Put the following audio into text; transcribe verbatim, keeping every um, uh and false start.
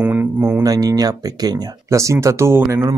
Como una niña pequeña. La cinta tuvo un enorme